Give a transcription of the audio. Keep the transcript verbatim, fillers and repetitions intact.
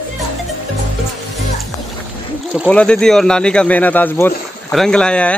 तो कोला दीदी और नानी का मेहनत आज बहुत रंग लाया है।